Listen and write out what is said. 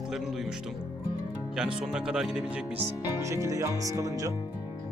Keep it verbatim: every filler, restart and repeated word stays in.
Duymuştum. Yani sonuna kadar gidebilecek miyiz? Bu şekilde yalnız kalınca.